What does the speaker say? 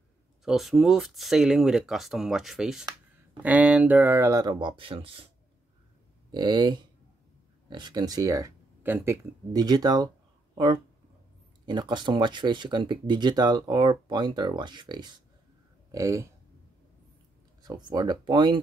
So smooth sailing with a custom watch face, and there are a lot of options. Okay, as you can see here, you can pick digital, or in a custom watch face you can pick digital or pointer watch face. Okay, so for the